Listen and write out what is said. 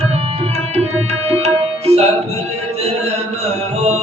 سپھل جنم۔